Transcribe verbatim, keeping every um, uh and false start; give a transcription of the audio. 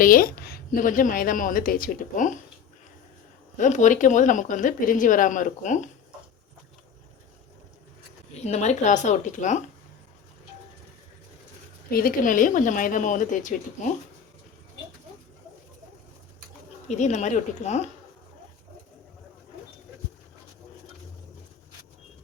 இன்னும் கொஞ்சம் மைதா மாவு வந்து தேய்ச்சி விட்டுப்போம். அதான் பொரிக்கும் போது நமக்கு வந்து பிரிஞ்சு வராமல் இருக்கும். இந்த மாதிரி கிராஸாக ஒட்டிக்கலாம். இதுக்கு மேலேயும் கொஞ்சம் மைதா மாவு வந்து தேய்ச்சி விட்டுப்போம். இது இந்த மாதிரி ஒட்டிக்கலாம்.